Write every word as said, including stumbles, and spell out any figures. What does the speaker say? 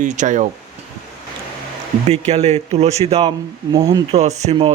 পরিচায়ক। বিকেলে তুলসীধাম মহন্ত শ্রীমৎ।